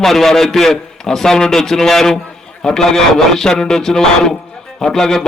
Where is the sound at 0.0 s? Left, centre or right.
Centre.